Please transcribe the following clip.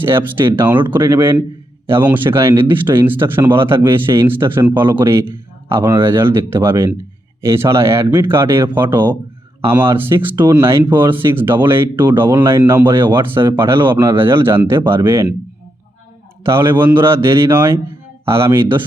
অ্যাপসটি ডাউনলোড করে নেবেন এবং সেখানে নির্দিষ্ট ইনস্ট্রাকশন বলা থাকবে, সেই ইনস্ট্রাকশন ফলো করে আপনার রেজাল্ট দেখতে পাবেন। এছাড়া অ্যাডমিট কার্ডের ফটো আমার 6294688299 নম্বরে হোয়াটসঅ্যাপে পাঠালেও আপনার রেজাল্ট জানতে পারবেন। তাহলে বন্ধুরা, দেরি নয়, আগামী 2।